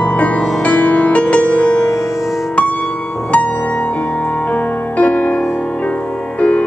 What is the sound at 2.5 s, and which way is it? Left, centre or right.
Music, left.